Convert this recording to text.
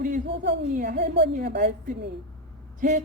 우리 소성리 할머니의 말씀이 제.